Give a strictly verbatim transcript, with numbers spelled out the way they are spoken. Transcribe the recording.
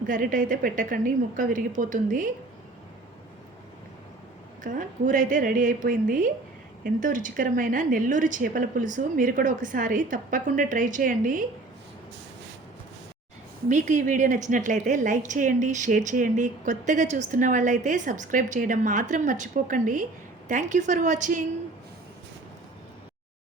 గరిట అయితే పెట్టకండి, ముక్క విరిగిపోతుంది. ఇంకా కూర అయితే రెడీ అయిపోయింది. ఎంతో రుచికరమైన నెల్లూరు చేపల పులుసు. మీరు కూడా ఒకసారి తప్పకుండా ట్రై చేయండి. మీకు ఈ వీడియో నచ్చినట్లయితే లైక్ చేయండి, షేర్ చేయండి. కొత్తగా చూస్తున్న వాళ్ళైతే సబ్స్క్రైబ్ చేయడం మాత్రం మర్చిపోకండి. Thank you for watching.